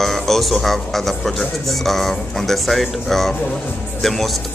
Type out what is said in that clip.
I also have other projects on the side. The most